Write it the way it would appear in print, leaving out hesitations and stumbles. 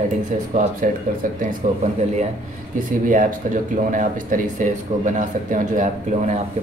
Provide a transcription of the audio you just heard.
Setting से इसको आप सेट कर सकते हैं। इसको ओपन कर लिया है। किसी भी ऐप्स का जो क्लोन है आप इस तरीके से इसको बना सकते हैं। जो ऐप क्लोन है आपके।